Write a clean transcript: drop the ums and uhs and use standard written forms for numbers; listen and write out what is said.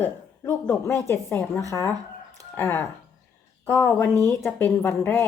ลูกดกแม่เจ็ดแสบนะคะ ก็วันนี้จะเป็นวันแรก